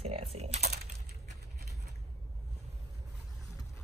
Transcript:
Nancy.